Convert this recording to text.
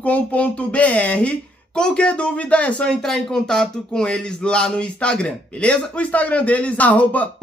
.com.br. Qualquer dúvida é só entrar em contato com eles lá no Instagram, beleza? O Instagram deles é